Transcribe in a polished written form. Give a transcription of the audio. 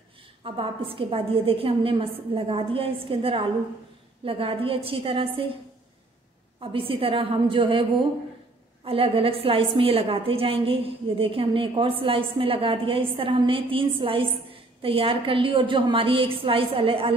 अब आप इसके बाद ये देखें हमने लगा दिया, इसके अंदर आलू लगा दिया अच्छी तरह से। अब इसी तरह हम जो है वो अलग अलग स्लाइस में ये लगाते जाएंगे। ये देखें हमने एक और स्लाइस में लगा दिया। इस तरह हमने 3 स्लाइस तैयार कर ली और जो हमारी एक स्लाइस अलग।